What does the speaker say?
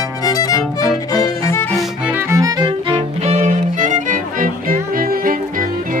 (no speech)